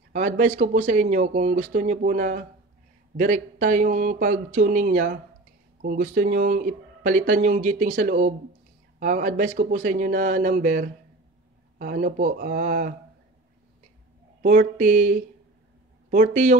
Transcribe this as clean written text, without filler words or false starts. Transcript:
Ang advice ko po sa inyo, kung gusto nyo po na direkta yung pag-tuning niya, kung gusto nyo palitan yung jetting sa loob, ang advice ko po sa inyo na number, 40 yung